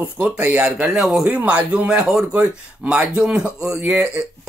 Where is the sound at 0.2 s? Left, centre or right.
Right; by 1.3 s centre.